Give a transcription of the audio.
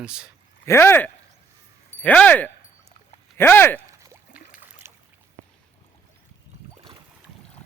Hey! Hey! Hey!